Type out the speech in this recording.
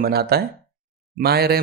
मनाता है। मायरे।